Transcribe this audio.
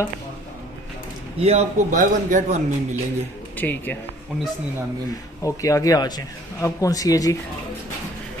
ये आपको by one get one में मिलेंगे। ठीक है। 1999 में। ओके, आगे आ जाएं। अब कौन सी है जी?